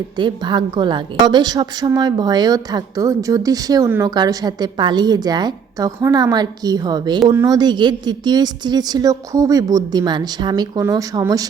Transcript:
ভাগ্য লাগে। তবে সবসময় ভয়েও থাকতো, যদি সে অন্য কারোর সাথে পালিয়ে যায় তখন আমার কি হবে। অন্যদিকে দ্বিতীয় স্ত্রী ছিল খুবই বুদ্ধিমান। স্বামী কোনো সমস্যা।